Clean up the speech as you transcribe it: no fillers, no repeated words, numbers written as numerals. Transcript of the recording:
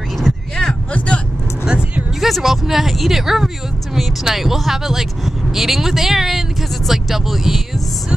Yeah, let's do it. Let's eat it. You guys are welcome to eat at Riverview with me tonight. We'll have it like eating with Erin because it's like double E's.